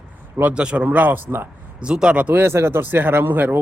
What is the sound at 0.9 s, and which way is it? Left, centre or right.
Speech, right.